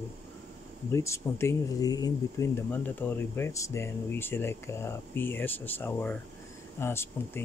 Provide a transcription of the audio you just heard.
breathe spontaneously in between the mandatory breaths, then we select PS as our spontaneous.